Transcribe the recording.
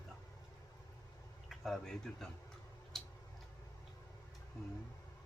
Karaa ba'ee jirtan.